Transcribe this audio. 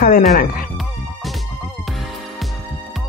De naranja.